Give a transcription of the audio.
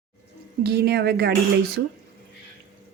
ઘીને હવે ગાળી લઈશું.